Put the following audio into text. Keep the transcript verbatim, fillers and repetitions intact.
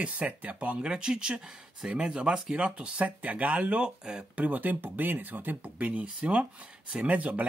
sette a Pongracic, sei e mezzo a Baschirotto, sette a Gallo, eh, primo tempo bene, secondo tempo benissimo, sei e mezzo a